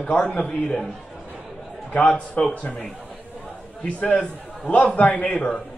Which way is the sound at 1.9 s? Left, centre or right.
Left.